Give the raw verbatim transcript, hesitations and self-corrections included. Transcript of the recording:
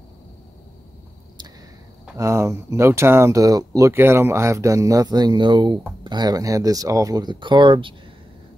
Um, no time to look at them. I have done nothing. No, I haven't had this off. Look at the carbs.